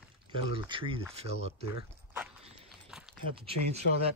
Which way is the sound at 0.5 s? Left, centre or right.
Centre.